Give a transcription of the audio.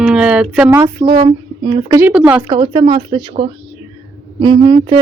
Це масло. Скажіть, будь ласка, оце масличко. Угу, це.